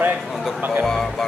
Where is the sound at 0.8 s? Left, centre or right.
Centre.